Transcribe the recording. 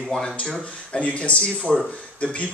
1 and 2. And you can see for the people